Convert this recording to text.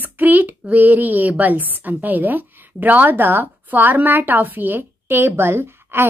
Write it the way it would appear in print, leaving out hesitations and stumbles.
Discrete variables ಅಂತ ಇದೆ. Draw the format of a table.